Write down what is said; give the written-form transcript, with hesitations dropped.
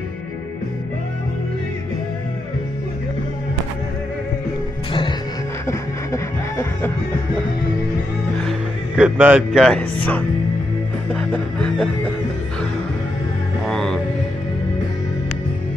Good night, guys.